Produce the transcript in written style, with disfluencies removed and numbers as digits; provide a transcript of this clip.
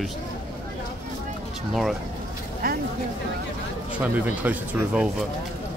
Tomorrow. Try moving closer to Revolver.